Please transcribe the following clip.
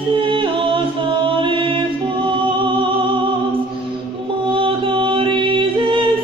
Μακαρίζες.